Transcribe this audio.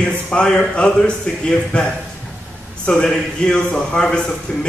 Inspire others to give back so that it yields a harvest of commitment.